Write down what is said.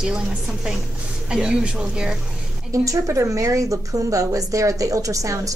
Dealing with something unusual here. Interpreter Mary Lipumba was there at the ultrasound